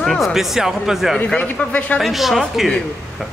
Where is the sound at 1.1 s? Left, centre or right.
Centre.